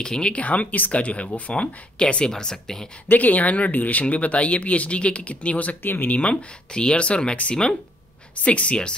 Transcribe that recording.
देखेंगे कि हम इसका जो है वो फॉर्म कैसे भर सकते हैं। देखिए यहाँ इन्होंने ड्यूरेशन भी बताई है पीएचडी के कि कितनी हो सकती है, मिनिमम 3 इयर्स और मैक्सिमम 6 इयर्स।